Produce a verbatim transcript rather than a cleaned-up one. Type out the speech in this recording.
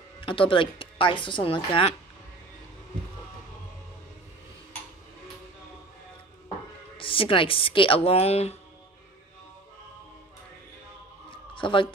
I thought it'd be like ice or something like that. So you can like skate along. Stuff like